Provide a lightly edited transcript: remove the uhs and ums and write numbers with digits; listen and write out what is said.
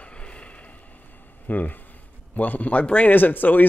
Well, my brain isn't so easy.